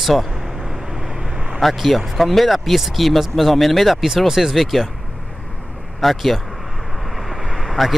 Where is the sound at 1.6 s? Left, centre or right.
Centre.